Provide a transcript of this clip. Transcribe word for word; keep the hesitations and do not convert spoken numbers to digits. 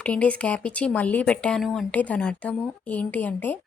Fifteen days gap ఇచ్చి మళ్ళీ పెట్టాను అంటే దాని అర్థము ఏంటి అంటే.